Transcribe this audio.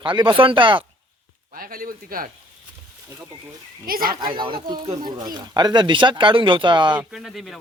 खाली बसवून टाक. पायाखाली बघ तिकाट. अरे त्या डिशात काढून घेऊचा.